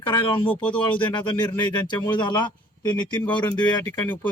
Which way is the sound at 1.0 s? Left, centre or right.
Centre.